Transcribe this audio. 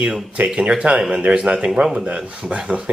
You taking your time, and there's nothing wrong with that, by the way.